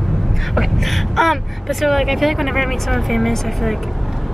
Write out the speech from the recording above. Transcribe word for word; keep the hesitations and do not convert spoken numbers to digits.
Okay. Um, but so like I feel like whenever I meet someone famous, I feel like